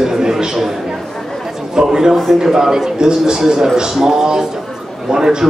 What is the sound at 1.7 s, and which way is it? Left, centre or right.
Speech, centre.